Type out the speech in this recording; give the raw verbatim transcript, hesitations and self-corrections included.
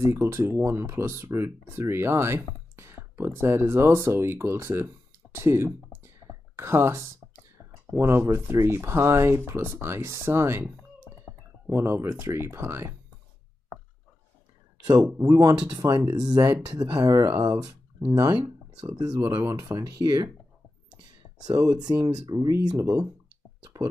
Equal to one plus root three i, but z is also equal to two cos one over three pi plus I sine one over three pi. So we wanted to find z to the power of nine, so this is what I want to find here. So it seems reasonable to put